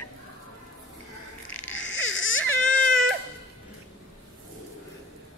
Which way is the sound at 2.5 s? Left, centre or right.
Centre.